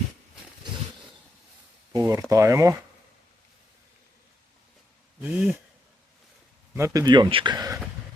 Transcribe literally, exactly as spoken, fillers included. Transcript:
Повертаємо. І на підйомчик.